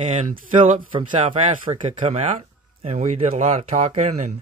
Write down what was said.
And Philip from South Africa come out, and we did a lot of talking. And